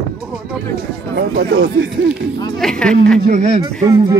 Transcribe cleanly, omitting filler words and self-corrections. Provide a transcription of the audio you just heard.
Don't move your hands. Don't move your